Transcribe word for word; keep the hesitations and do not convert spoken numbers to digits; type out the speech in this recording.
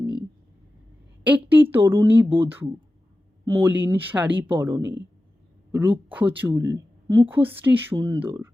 একটি তরুণী বধূ, মলিন শাড়ি পরনে, রুক্ষ চুল, মুখশ্রী সুন্দর।